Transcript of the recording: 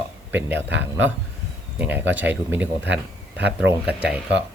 เป็นแนวทางเนาะ ยังไงก็ใช้ดุลพินิจของท่าน ถ้าตรงกับใจก็